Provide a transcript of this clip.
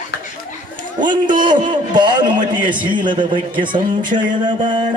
ಒಂದು ಭಾನುಮತಿಯ ಶೀಲದ ಬಗ್ಗೆ ಸಂಶಯದ ಬಾಣ.